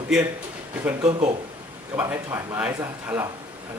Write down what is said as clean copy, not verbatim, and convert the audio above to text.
Đầu tiên, cái phần cơ cổ, các bạn hãy thoải mái ra, thả lỏng.